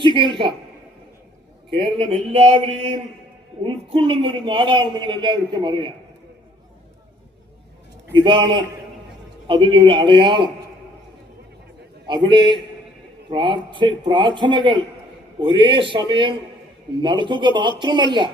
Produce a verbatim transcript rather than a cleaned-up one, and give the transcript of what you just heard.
കേൾക്കാം. കേരളം എല്ലാവരെയും ഉൾക്കൊള്ളുന്ന ഒരു നാടാണ്, നിങ്ങൾ എല്ലാവർക്കും അറിയാം. ഇതാണ് അതിൻ്റെ ഒരു അടയാളം. അവിടെ പ്രാർത്ഥ പ്രാർത്ഥനകൾ ഒരേ സമയം നടക്കുക മാത്രമല്ല.